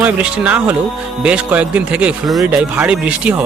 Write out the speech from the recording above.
বৃষ্টি না হলেও বেশ কয়েকদিন থেকেই ফ্লোরিডায় ভারী বৃষ্টি হওয়া।